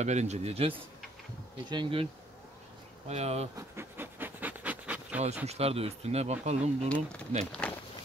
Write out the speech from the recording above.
Beraber inceleyeceğiz. Geçen gün bayağı çalışmışlardı üstünde. Bakalım durum ne?